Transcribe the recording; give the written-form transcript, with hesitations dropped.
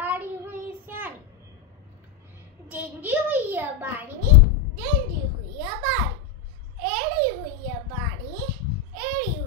ڏاڍي هئي سياڻي. جنهن جي هئي اباڻي، جنهن جي هئي اباڻي، اهڙي هئي اباڻي، اهڙي.